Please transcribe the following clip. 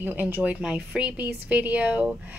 You enjoyed my freebies video.